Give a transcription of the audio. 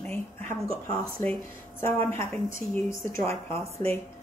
I haven't got parsley, so I'm having to use the dry parsley.